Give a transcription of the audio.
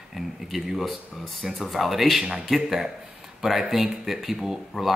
And it give you a sense of validation. I get that. But I think that people rely